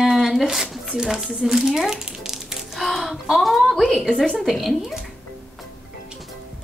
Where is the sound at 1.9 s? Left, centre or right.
Centre.